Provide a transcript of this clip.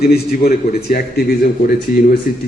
জিনিস জীবনে করেছি, অ্যাক্টিভিজম করেছি, ইউনিভার্সিটি।